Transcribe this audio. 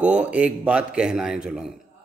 को एक பாத் கஹனான்னு சொல்லுவாங்க.